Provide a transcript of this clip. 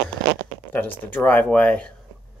That is the driveway.